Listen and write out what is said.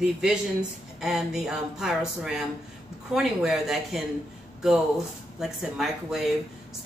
The Visions and the Pyroceram Corningware that can go, like I said, microwave,